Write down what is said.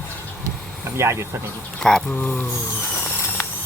น้ำยาหยุดสนิม ครับ